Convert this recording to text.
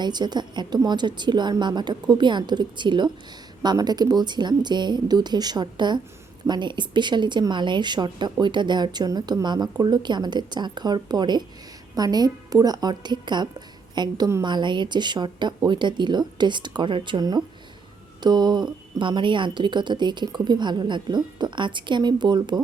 চাটা এত মজার ছিল আর মামাটা খুবই আন্তরিক ছিল। মামাটাকে বলছিলাম যে দুধের শটটা, মানে স্পেশালি যে মালাইয়ের শটটা ওইটা দেওয়ার জন্য। তো মামা করলো কি, আমাদের চা খাওয়ার পরে মানে পুরো অর্ধেক কাপ একদম মালাইয়ের যে শটটা ওইটা দিল টেস্ট করার জন্য। তো মামার এই আন্তরিকতা দেখে খুবই ভালো লাগলো। তো আজকে আমি বলবো।